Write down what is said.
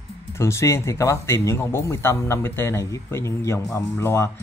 Thường xuyên thì các bác tìm những con 40 tâm 50T này ghép với những dòng âm loa.